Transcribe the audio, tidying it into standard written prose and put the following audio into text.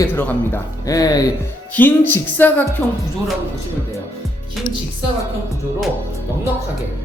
들어갑니다. 예, 긴 직사각형 구조라고 보시면 돼요. 긴 직사각형 구조로 넉넉하게.